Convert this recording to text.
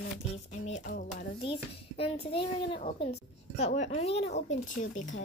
Of these. I made a lot of these, and today we're gonna open, but we're only gonna open two because.